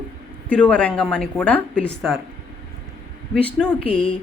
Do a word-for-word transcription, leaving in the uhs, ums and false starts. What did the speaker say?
తిరువరంగం అని కూడా పిలుస్తారు. విష్ణువుకి.